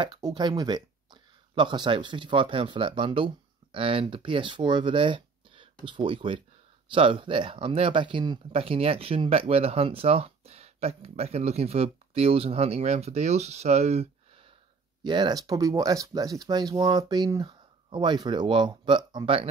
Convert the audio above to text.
All came with it. Like I say, it was £55 for that bundle, and the PS4 over there was 40 quid. So there, I'm now back in the action, back where the hunts are, back and looking for deals and hunting around for deals. So yeah, that's probably what that explains why I've been away for a little while. But I'm back now.